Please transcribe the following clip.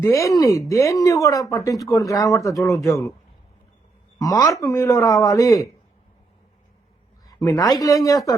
దేన్ని కూడా పట్టించుకోని గ్రామ సచివాలయం ఉద్యోగులు. మార్పు మీలో రావాలి. మీ నాయకులు ఏం చేస్తారు?